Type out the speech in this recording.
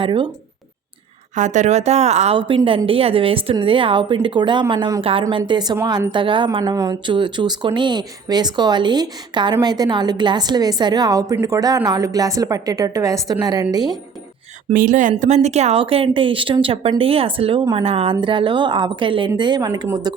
ఆ తర్వాత ఆవపిండి అండి, అది వేస్తున్నది. ఆవపిండి కూడా మనం కారం ఎంత వేసామో అంతగా మనం చూసుకొని వేసుకోవాలి. కారం అయితే 4 గ్లాసులు వేశారు. ఆవపిండి కూడా 4 గ్లాసులు పట్టేటట్టు వేస్తున్నారండి. మీలో ఎంతమందికి ఆవకాయ అంటే ఇష్టం చెప్పండి. అసలు మన ఆంధ్రాలో ఆవకాయ లేనిదే మనకి ముద్ద.